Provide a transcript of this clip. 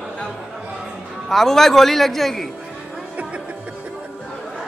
बाबू भाई गोली लग जाएगी।